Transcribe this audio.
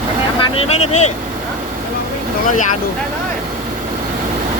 น้ำมันมีไหมเนี่ยพี่ ลองวิ่งถนนลาดยางดู ได้เลย